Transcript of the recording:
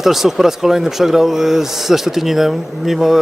Też Such po raz kolejny przegrał ze Szczecininem, mimo